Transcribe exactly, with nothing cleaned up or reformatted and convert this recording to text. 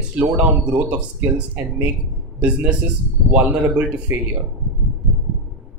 Slow down growth of skills and make businesses vulnerable to failure.